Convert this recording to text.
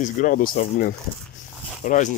Градусов, блин, разница.